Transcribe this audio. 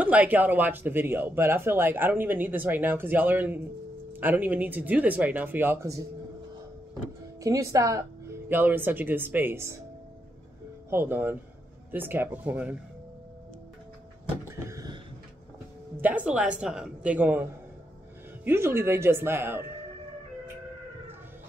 Like y'all to watch the video, but I feel like I don't even need this right now because y'all are in, I don't even need to do this right now for y'all because can you stop? Y'all are in such a good space. Hold on. This Capricorn. That's the last time they going. Usually they just loud.